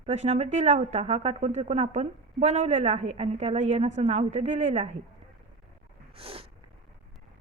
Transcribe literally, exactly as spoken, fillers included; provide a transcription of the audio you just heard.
प्रश्नामध्ये दिला होता. हा काटकोन त्रिकोण आपण बनवलेला आहे आणि त्याला एन असं नाव इथं दिलेलं आहे.